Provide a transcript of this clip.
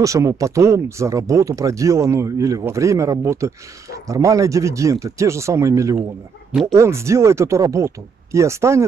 Ему потом за работу проделанную или во время работы нормальные дивиденды, те же самые миллионы. Но он сделает эту работу и останется.